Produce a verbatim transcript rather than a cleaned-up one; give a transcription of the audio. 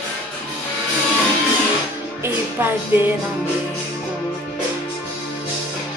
И по венам бегут.